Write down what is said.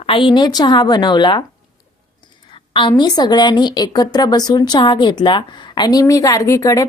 आईने चहा बनवला. आम्ही सगळ्यांनी एकत्र बसून चहा घेतला आणि मी गार्गीकडे.